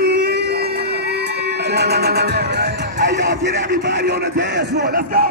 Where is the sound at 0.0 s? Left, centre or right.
Right.